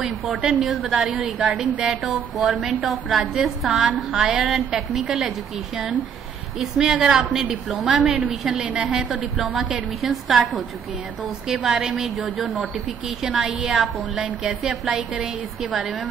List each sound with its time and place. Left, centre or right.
0.3 s a woman's voice: centre
0.6 s a woman's voice: centre
6.6 s a woman's voice: centre
13.2 s a woman's voice: centre